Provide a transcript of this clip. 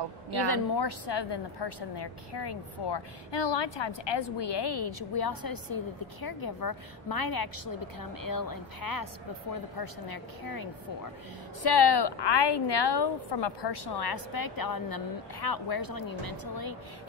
Even more so than the person they're caring for. And a lot of times as we age, we also see that the caregiver might actually become ill and pass before the person they're caring for. So I know from a personal aspect on how it wears on you mentally.